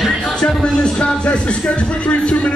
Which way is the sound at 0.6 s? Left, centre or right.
Left.